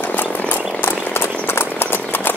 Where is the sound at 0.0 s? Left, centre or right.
Left.